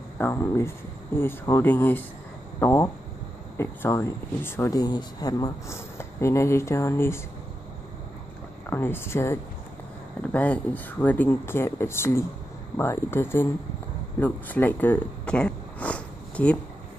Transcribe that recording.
He's holding his Thor. Sorry, he's holding his hammer. Very nice detail on his shirt. At the back is wearing cap actually, but it doesn't look like a cap. Cape.